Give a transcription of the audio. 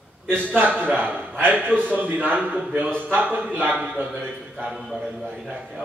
यस्ता कुराहरू भएको संविधानको व्यवस्था पनि लागू नगरेको कारणबाट यो आइराखेको।